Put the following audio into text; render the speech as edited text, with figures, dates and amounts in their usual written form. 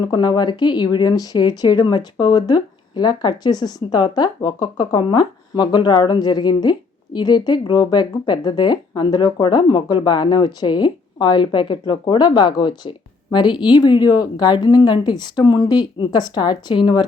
అనుకున్న వారికి ఈ వీడియోని షేర్ చేయడం మర్చిపోవద్దు. ఇలా కట్ చేసేసిన తర్వాత ఒక్కొక్క కొమ్మ మొగ్గలు రావడం జరిగింది. ఇదైతే గ్రో బ్యాగ్ పెద్దదే, అందులో కూడా మొగ్గలు బాగానే వచ్చాయి. ఆయిల్ ప్యాకెట్లో కూడా బాగా వచ్చాయి. మరి ఈ వీడియో గార్డెనింగ్ అంటే ఇష్టం ఉండి ఇంకా స్టార్ట్ చేయని వారికి.